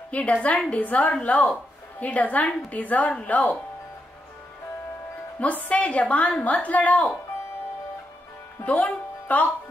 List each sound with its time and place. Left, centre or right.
0.1 s a woman's voice: left
5.4 s a woman's voice: left
8.6 s speech: left